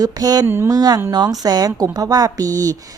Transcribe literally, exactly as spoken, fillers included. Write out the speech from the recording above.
เพ็ญเมืองหนองแสง กุมภวาปี